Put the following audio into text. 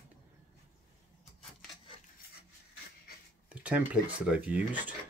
The templates that I've used